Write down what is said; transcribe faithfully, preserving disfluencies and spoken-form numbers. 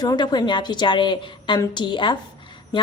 Drone တပ်ဖွဲ့များဖြစ်ကြတဲ့ M D F။